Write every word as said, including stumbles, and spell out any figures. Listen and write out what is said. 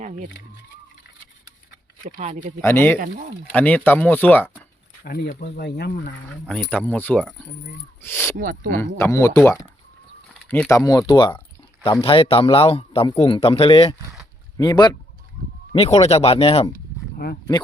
เฮ็ด จะพานี่ก็สิ อันนี้ กันบ่ อันนี้ตำมั่วซั่ว อันนี้อย่าเพิ่งไว้ย่ำหนาว อันนี้ตำมั่วซั่ว หมวดตัว อืมตำมั่วตัว มีตำมั่วตัวตำไทยตำลาวตำกุ้งตำทะเล มีเบิด มีคนละจากบาทเนี่ยครับ ฮะ นี่